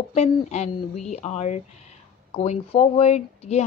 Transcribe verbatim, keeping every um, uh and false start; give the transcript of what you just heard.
Open and we are going forward. ये।